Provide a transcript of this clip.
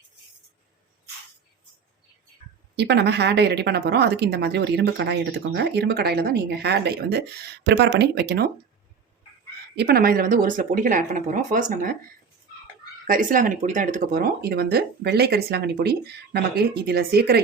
இப்போ நம்ம hair dye ready பண்ண போகிறோம். அதுக்கு இந்த மாதிரி ஒரு இரும்பு கடாய் எடுத்துக்கோங்க. இரும்பு கடாயில் தான் நீங்கள் ஹேர் டை வந்து ப்ரிப்பேர் பண்ணி வைக்கணும். இப்போ நம்ம இதில் வந்து ஒரு சில பொடிகளை ஆட் பண்ண போகிறோம். ஃபர்ஸ்ட் நம்ம கரிசலாங்கண்ணி பொடி தான் எடுத்துக்க போகிறோம். இது வந்து வெள்ளை கரிசலாங்கண்ணி பொடி. நமக்கு இதில் சேர்க்குற